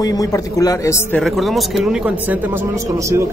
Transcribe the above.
Muy, muy particular. Recordemos que el único antecedente más o menos conocido que